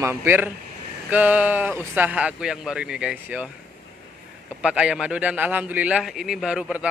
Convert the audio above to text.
Mampir ke usaha aku yang baru ini guys yo. Kepak ayam madu, dan alhamdulillah ini baru pertama.